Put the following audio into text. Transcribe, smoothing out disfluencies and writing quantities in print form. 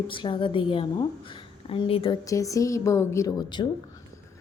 లాగా దిగాము. అండ్ ఇది వచ్చేసి భోగి రోజు.